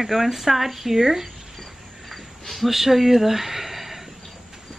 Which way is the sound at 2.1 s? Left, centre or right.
Centre.